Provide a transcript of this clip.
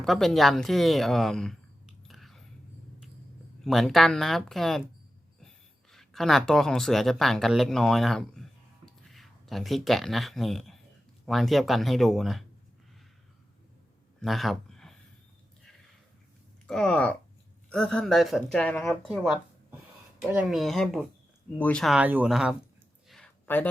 ก็เป็นยันที่ เหมือนกันนะครับ แค่ ขนาดตัวของเสือจะต่างกันเล็กน้อยนะครับ จากที่แกะนะนี่ วางเทียบกันให้ดูนะ ครับ ก็ ถ้าท่านใดสนใจนะครับ ที่วัด ก็ยังมีให้ บูชาอยู่นะครับ ไปได้